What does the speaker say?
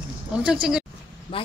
엄청 찡글.